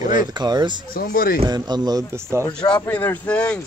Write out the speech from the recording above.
Get out of the cars. Somebody. And unload the stuff. They're dropping their things.